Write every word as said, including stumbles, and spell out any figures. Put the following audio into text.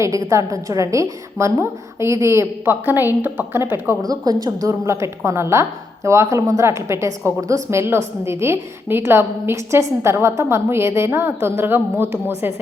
ఇడుగుతా ఉంటుంది చూడండి. మనము ఇది పక్కన ఇంటి పక్కనే పెట్టుకోకూడదు, కొంచెం దూరంలో పెట్టుకోనల్లా. వాకల ముందర అట్లా పెట్టేసుకోకూడదు, స్మెల్ వస్తుంది. ఇది ఇట్లా మిక్స్ చేసిన తర్వాత మనము ఏదైనా తొందరగా మూత మూసేసే.